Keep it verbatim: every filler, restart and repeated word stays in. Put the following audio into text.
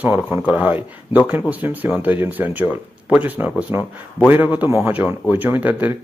সংরক্ষণ করা হয়? দক্ষিণ পশ্চিম সীমান্ত এজেন্সি অঞ্চল। পঁচিশ নম্বর প্রশ্ন, বহিরাগত মহাজন ও জমিদারদের।